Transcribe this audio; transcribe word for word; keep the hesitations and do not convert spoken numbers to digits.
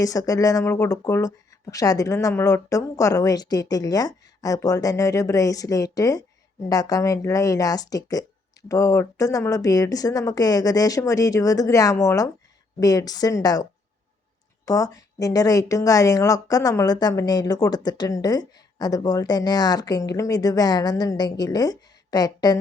പൈസക്കല്ലേ നമ്മൾ കൊടുക്കുകയുള്ളൂ. പക്ഷെ അതിലും നമ്മളൊട്ടും കുറവ് വരുത്തിയിട്ടില്ല. അതുപോലെ തന്നെ ഒരു ബ്രേസ്ലെറ്റ് ഉണ്ടാക്കാൻ വേണ്ടിയുള്ള ഇലാസ്റ്റിക്. അപ്പോൾ ഒട്ടും നമ്മൾ ബീഡ്സ് നമുക്ക് ഏകദേശം ഒരു ഇരുപത് ഗ്രാമോളം ബീഡ്സ് ഉണ്ടാവും. അപ്പോൾ ഇതിന്റെ റേറ്റും കാര്യങ്ങളൊക്കെ നമ്മൾ തമ്പനയിൽ കൊടുത്തിട്ടുണ്ട്. അതുപോലെ തന്നെ ആർക്കെങ്കിലും ഇത് വേണമെന്നുണ്ടെങ്കിൽ പെട്ടെന്ന്.